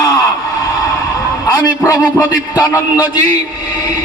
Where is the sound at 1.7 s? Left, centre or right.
Left.